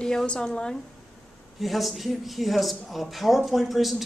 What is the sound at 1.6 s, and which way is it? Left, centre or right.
Speech, centre.